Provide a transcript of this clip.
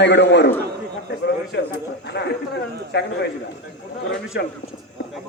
వారు. 2 నిమిషాలు.